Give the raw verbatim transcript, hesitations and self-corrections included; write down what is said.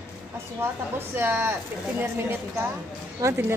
Kasuha, tapos uh, tinerminate ka. Ah,